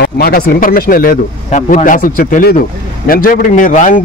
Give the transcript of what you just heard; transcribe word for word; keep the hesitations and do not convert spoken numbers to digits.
మాకు అసలు ఇన్ఫర్మేషన్ లేదు, పూర్తి అసలు తెలీదు. ఎంతసేపటికి మీరు రాంగ్.